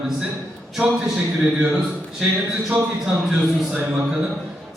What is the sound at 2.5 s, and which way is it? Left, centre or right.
A man's voice, centre.